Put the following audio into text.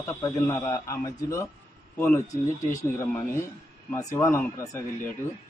10:30 ఆ మధ్యలో ఫోన్ వచ్చింది స్టేషన్కి రమ్మని. మా శివానంద ప్రసాద్ వెళ్ళాడు.